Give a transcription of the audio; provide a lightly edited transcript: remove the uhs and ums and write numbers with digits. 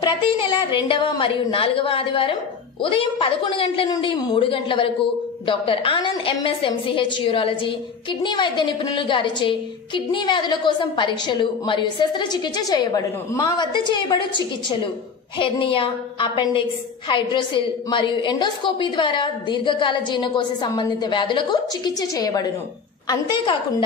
ప్రతి నెల రెండవ మరియు నాలుగవ ఆదివారం ఉదయం 11 గంటల నుండి 3 గంటల వరకు doctor Anand MS MCh urology kidney వైద్య నిపుణులు గారిచే కిడ్నీ వ్యాధుల కోసం పరీక్షలు మరియు శస్త్రచికిత్స చేయబడును. మా వద్ద చేయబడు చికిత్సలు hernia, appendix, hydrocele మరియు ఎండోస్కోపీ ద్వారా దీర్ఘకాల జీర్ణకోశ సంబంధిత వ్యాధులకు చికిత్స చేయబడును. అంతేకాకుండా.